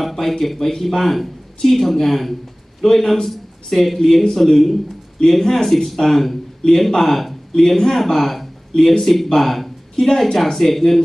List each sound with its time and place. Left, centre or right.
0.0 s a man's voice: centre
7.5 s a man's voice: centre